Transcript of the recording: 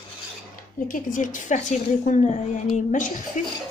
الكيك ديال التفاح تيبغي يكون يعني ماشي خفيف.